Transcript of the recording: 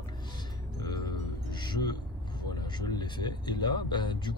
Voilà, je l'ai fait. Et là, du